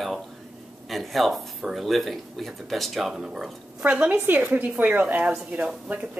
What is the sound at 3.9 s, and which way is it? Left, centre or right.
Speech, right.